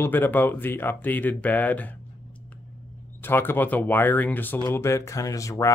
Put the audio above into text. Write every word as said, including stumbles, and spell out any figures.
Little bit about the updated bed, talk about the wiring just a little bit, kind of just wrap.